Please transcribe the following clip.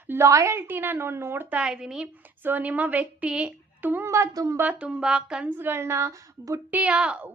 ಲಾಯಲ್ಟಿನ ನಾನು ನೋಡ್ತಾ ಇದ್ದೀನಿ. ಸೊ ನಿಮ್ಮ ವ್ಯಕ್ತಿ ತುಂಬ ತುಂಬ ತುಂಬ ಕನ್ಸುಗಳನ್ನ ಬುಟ್ಟಿಯ.